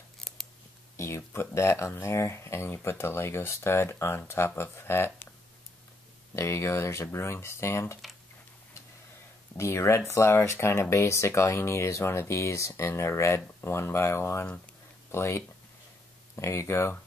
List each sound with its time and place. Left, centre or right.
0.2 s scissors: centre
0.9 s speech: left
6.3 s speech: left
9.6 s speech: left